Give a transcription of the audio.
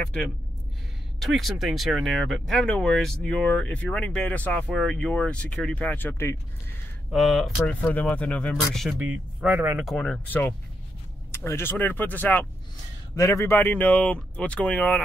Have to tweak some things here and there, but have no worries. If you're running beta software, your security patch update for the month of November should be right around the corner. So I just wanted to put this out, let everybody know what's going on.